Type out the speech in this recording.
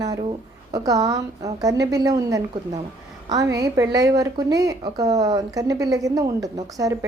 ఒక కన్నెపిల్ల ఉందనుకుందాము. ఆమె పెళ్ళయ్యే వరకునే ఒక కన్నెపిల్ల కింద ఉంటుంది. ఒకసారి.